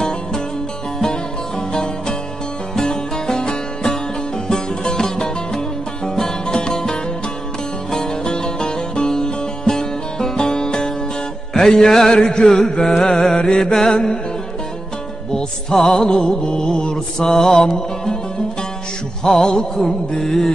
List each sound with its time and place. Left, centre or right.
1.7 s music: left
6.4 s music: left
6.7 s music: centre
8.0 s music: left
15.3 s music: centre
19.3 s music: left
20.2 s music: centre